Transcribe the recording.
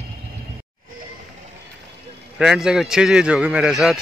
Friends एक अच्छी चीज़ होगी मेरे साथ।